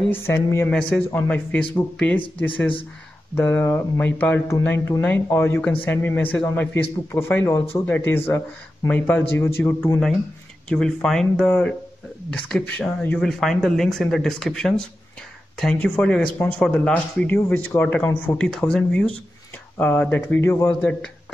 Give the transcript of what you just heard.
Send me a message on my Facebook page. This is the Mahipal 2929, or you can send me a message on my Facebook profile also, that is Mahipal 0029. You will find the description, you will find the links in the descriptions. Thank you for your response for the last video, which got around 40,000 views. That video was that